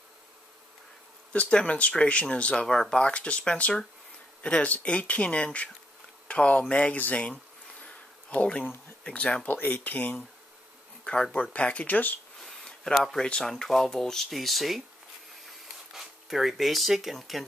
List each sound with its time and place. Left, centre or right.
1.3 s speech: left
7.8 s insect: left
9.1 s speech: left
9.5 s speech: left
11.3 s speech: left
12.4 s a sound: centre
13.2 s speech: centre
13.5 s speech: centre
15.4 s a sound: centre